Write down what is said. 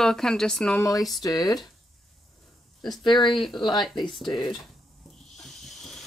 Silicone just normally stirred, just very lightly stirred.